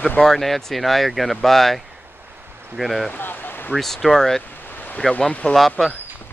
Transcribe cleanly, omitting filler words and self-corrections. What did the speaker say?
The bar Nancy and I are going to buy. We're going to restore it. We got one palapa.